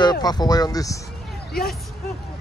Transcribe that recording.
Puff away on this. Yes.